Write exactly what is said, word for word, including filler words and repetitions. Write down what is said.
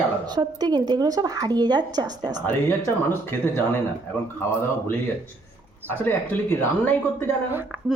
আলাদা। সত্যি কিন্তু এগুলো সব হারিয়ে যাচ্ছে আস্তে আস্তে। হারিয়ে যাচ্ছে, আর মানুষ খেতে জানে না, এখন খাওয়া দাওয়া ভুলেই যাচ্ছে। আসলে অ্যাকচুয়ালি কি রান্নাই করতে জানে না।